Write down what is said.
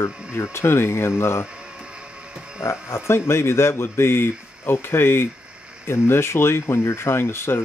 Your tuning, and I think maybe that would be okay initially when you're trying to set it.